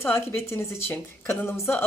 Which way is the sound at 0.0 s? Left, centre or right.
Left.